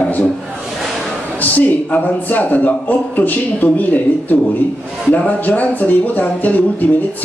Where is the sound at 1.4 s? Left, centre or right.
Left.